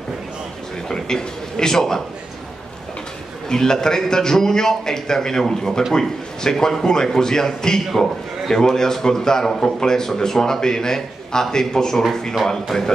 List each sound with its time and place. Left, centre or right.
0.8 s a man's voice: centre
3.4 s a man's voice: centre